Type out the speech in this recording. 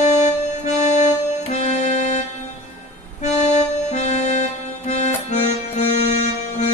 (no speech)